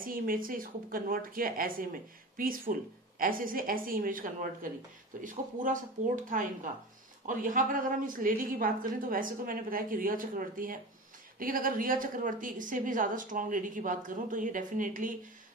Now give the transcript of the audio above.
Image से इसको convert किया ऐसे में, पीसफुल, ऐसे से ऐसी इमेज कन्वर्ट करी, तो इसको पूरा सपोर्ट था इनका। और यहाँ पर अगर हम इस लेडी की बात करें तो वैसे तो मैंने बताया कि रिया चक्रवर्ती है, लेकिन अगर रिया चक्रवर्ती इससे भी ज्यादा स्ट्रांग लेडी की बात करूं तो ये डेफिनेटली